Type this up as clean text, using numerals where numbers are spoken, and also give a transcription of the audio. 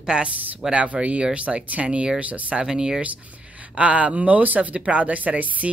Past whatever years, like 10 years or 7 years, most of the products that I see